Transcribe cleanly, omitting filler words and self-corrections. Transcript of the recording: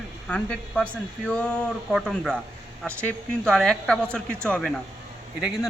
100% pure cotton bra. আর shape কিন্তু আর একটা বছর কিছু হবে না, এটা কিন্তু।